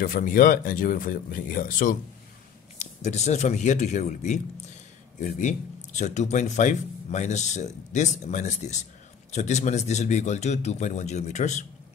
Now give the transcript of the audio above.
From here and 0.4 here. So the distance from here to here will be so 2.5 minus this minus this. So this minus this will be equal to 2.10 meters.